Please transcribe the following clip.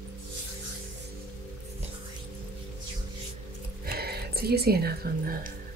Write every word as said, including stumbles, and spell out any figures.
It's easy enough on the